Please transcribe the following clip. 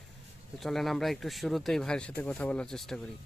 তো চলেন আমরা একটু শুরুতেই ভাইয়ের সাথে কথা বলার চেষ্টা করি।